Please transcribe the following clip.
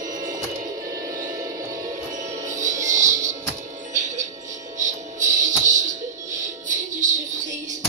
Finish it, please.